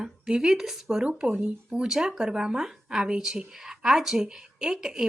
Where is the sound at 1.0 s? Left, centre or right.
Centre.